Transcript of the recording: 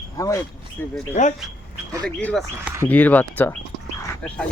হ্যাঁ ভাই, এটা গির বাচ্চা। গির বাচ্চা।